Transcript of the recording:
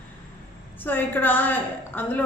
So ఇక్కడ అందులో.